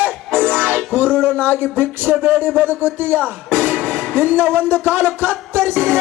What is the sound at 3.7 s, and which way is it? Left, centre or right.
Music, left.